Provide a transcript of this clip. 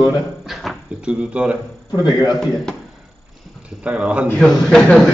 Es tu tutora. Por desgracia. Se está grabando.